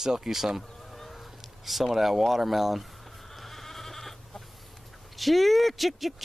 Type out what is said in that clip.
Silky some of that watermelon. Chick, chick, chick.